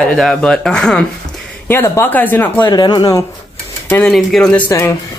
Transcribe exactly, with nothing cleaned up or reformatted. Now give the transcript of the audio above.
I did that, but um, yeah, the Buckeyes do not play today. I don't know. And then if you get on this thing,